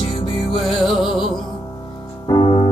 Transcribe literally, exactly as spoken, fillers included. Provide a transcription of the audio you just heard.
To be well.